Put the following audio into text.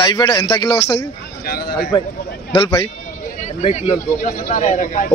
Live weight ఎంత kilo వస్తుంది? 40. 80 కిలోలు.